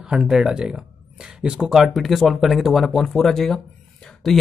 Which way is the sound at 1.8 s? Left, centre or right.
Centre.